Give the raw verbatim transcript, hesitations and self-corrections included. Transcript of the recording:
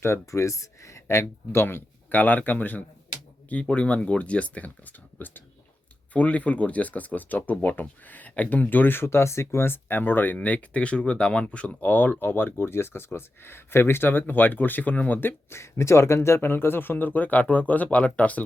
Dress একদমই colour combination কি পরিমাণ গর্জিয়াস দেখেন কাজটা, ড্রেসটা fully full gorgeous কাজ করেছে top to bottom, একদম জরি সুতা সিকোয়েন্স এমব্রয়ডারি, নেক থেকে শুরু করে দামান পোষণ all over gorgeous কাজ করেছে। ফেব্রিক্সটা হবে হোয়াইট গোল্ড শিফনের মধ্যে, নিচে অর্গানজার প্যানেল করেছে খুব সুন্দর করে, কাটওয়ার্ক করেছে, পার্লের টার্সেল।